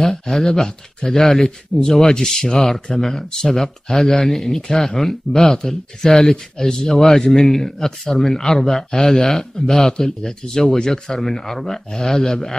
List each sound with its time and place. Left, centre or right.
0.1 s speech: centre
0.5 s speech: left
6.9 s speech: centre